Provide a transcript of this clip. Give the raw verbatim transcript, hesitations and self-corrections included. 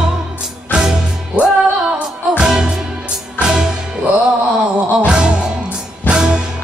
Whoa, whoa.